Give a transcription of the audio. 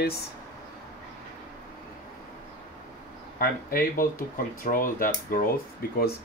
I'm able to control that growth because